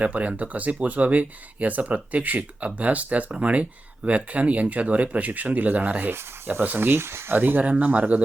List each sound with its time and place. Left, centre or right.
0.0 s speech: right
6.7 s speech: right
7.3 s speech: right